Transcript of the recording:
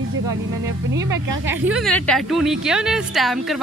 जगह नहीं मैंने अपनी, मैं क्या कह रही हूँ, मैंने टैटू नहीं किया, मैंने स्टैम्प करवा।